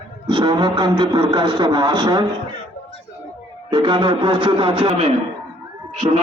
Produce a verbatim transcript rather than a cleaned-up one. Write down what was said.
সৌম্যকান্তি পুরকায়স্থ মহাশয় এখানে উপস্থিত আছে। আমি।